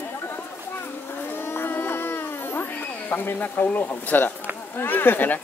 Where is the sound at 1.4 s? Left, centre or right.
Left.